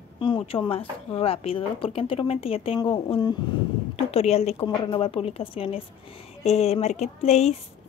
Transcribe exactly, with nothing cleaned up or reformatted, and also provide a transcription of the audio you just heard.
mucho más rápido, porque anteriormente ya tengo un tutorial de cómo renovar publicaciones eh, Marketplace.